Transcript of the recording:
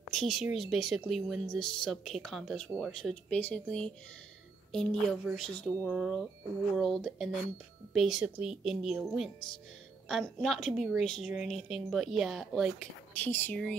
T-Series basically wins this Sabke Contest war. So it's basically India versus the world, and then basically India wins. I'm not to be racist or anything, but yeah, like T-Series.